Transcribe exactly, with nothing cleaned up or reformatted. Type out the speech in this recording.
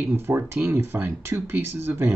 and fourteen, you find two pieces of ammo.